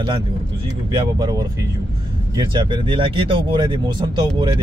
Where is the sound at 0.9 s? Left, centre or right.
Centre.